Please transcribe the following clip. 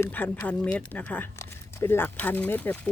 เป็นพันพันเม็ดนะคะ เป็นหลักพันเม็ดเนี่ย